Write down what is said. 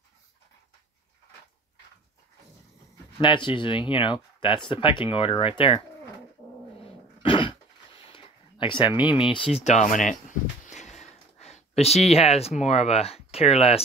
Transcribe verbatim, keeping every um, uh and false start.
That's usually, you know, that's the pecking order right there. Like I said, Mimi, she's dominant. But she has more of a careless.